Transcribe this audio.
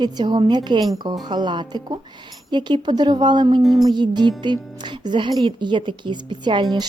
Цього м'якенького халатику, який подарували мені мої діти. Взагалі є такі спеціальні.